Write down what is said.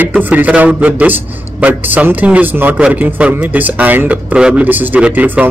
To filter out with this, but something is not working for me. This, and probably this is directly from